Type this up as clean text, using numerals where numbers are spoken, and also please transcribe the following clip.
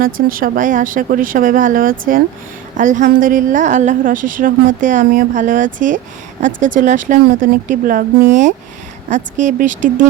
আছেন সবাই? আশা করি সবাই ভালো আছেন। আলহামদুলিল্লাহ, আল্লাহর অশেষ রহমতে আমিও ভালো আছি। আজকে চলে আসলাম নতুন একটি ব্লগ নিয়ে। আজকে বৃষ্টির দিন।